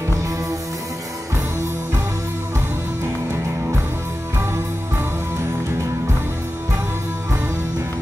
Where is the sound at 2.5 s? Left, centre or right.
Right.